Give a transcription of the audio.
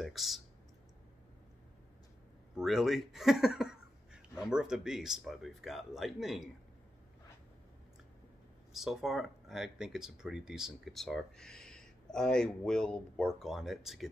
Really? Number of the Beast, but we've got Lightning. So far, I think it's a pretty decent guitar. I will work on it to get